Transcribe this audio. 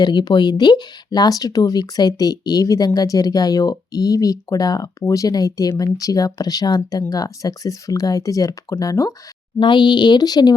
జరిగిపోయింది. Last 2 weeks అయితే ఏ విధంగా జరిగాయో ఈ వీక్ కూడా పూజనైతే మంచిగా ప్రశాంతంగా సక్సెస్ఫుల్గా అయితే జరుపుకున్నాను. నా ఈ 7 శనివారం.